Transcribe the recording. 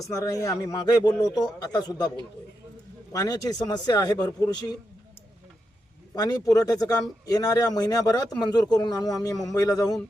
असणार नाही. आम्ही मागे बोललो होतो, आता सुद्धा बोलतोय. पाण्याची समस्या आहे भरपूरशी. पाणी पुरवठ्याचं काम येणाऱ्या महिन्याभरात मंजूर करून आणू आम्ही मुंबईला जाऊन.